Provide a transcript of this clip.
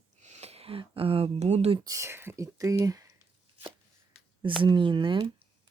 Будуть йти зміни.